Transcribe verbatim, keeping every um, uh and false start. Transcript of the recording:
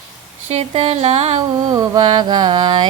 शीतलाऊ बागा.